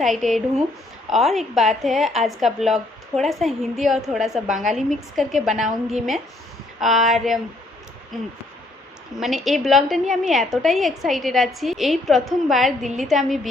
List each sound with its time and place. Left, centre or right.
0.0 s a woman's voice: centre